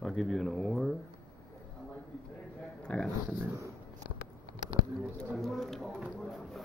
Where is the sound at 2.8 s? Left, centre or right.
Centre.